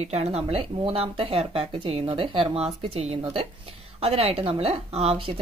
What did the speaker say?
നമ്മൾ മൂന്നാമത്തെ hair pack ചെയ്യുന്നത്, ഹെയർ മാസ്ക് ചെയ്യുന്നത്. അതിനായിട്ട് നമ്മൾ ആവശ്യത്തിന്